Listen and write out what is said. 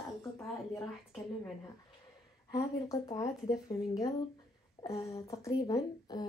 القطعة اللي راح أتكلم عنها. هذه القطعة تدفي من قلب تقريبا.